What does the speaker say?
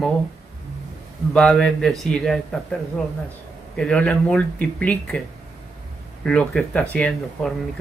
Va a bendecir a estas personas, que Dios les multiplique lo que está haciendo.